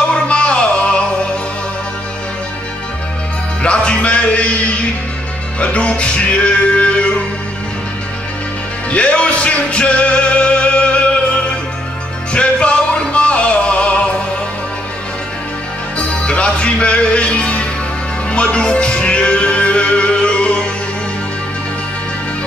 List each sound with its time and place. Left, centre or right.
0.1 s music: centre
3.6 s music: centre
5.6 s music: left
8.9 s music: centre
12.4 s music: centre
16.3 s music: centre